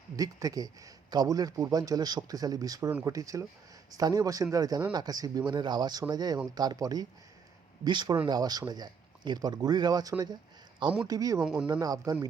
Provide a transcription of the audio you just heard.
দিক থেকে কাবুলের পূর্বাঞ্চলে শক্তিশালী বিস্ফোরণ ঘটিয়েছিল। স্থানীয় বাসিন্দারা জানান, আকাশে বিমানের আওয়াজ শোনা যায় এবং তারপরেই বিস্ফোরণের আওয়াজ শোনা যায়। এরপর গুলির আওয়াজ শোনা যায়। আমু টিভি এবং অন্যান্য আফগান।